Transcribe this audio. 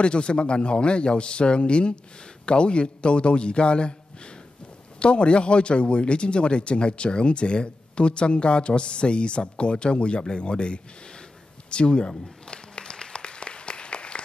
我哋做食物銀行咧，由上年9月到而家咧，當我哋一開聚會，你知唔知我哋淨係長者都增加咗40個將會入嚟我哋朝陽。